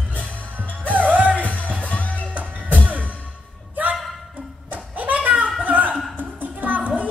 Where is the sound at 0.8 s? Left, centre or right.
Right.